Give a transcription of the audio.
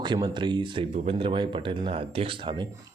મુખ્યમંત્રી શ્રી ભૂપેન્દ્રભાઈ પટેલના અધ્યક્ષસ્થાને.